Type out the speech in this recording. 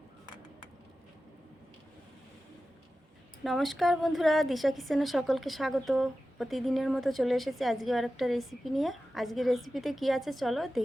নমস্কার বন্ধুরা, দিশা কিচেনে সকলকে স্বাগত। প্রতিদিনের মতো চলে এসেছি আজকে আর একটা রেসিপি নিয়ে। আজকের রেসিপিতে কি আছে চলো।